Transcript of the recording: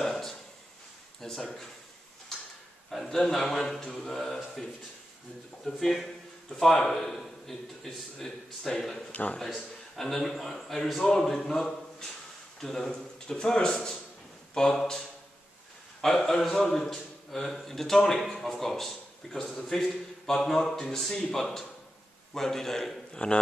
Seventh. It's like, and then I went to the fifth. The fifth, the five, it stayed like place. And then I resolved it not to the first, but I resolved it in the tonic, of course, because to the fifth, but not in the C, but where did I?